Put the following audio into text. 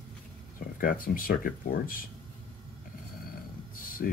So I've got some circuit boards. Let's see.